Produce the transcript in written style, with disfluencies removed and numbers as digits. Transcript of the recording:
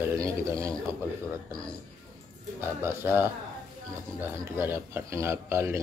Hari ini kita menghafal surat Abasa. Mudah-mudahan kita dapat menghafal.